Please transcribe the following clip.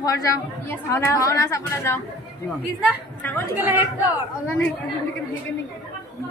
ঘৰ যাওঁ, ভাওনা চাবলৈ যাওঁ। কৃষ্ণ।